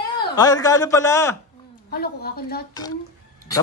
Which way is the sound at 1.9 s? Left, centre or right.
Left.